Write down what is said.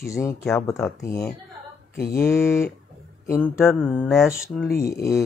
चीज़ें क्या बताती हैं कि ये इंटरनेशनली।